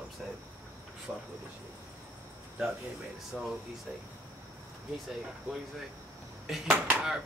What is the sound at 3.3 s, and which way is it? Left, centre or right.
Speech, centre.